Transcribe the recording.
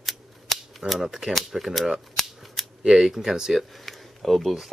I don't know if the camera's picking it up. Yeah, you can kind of see it. A little blue.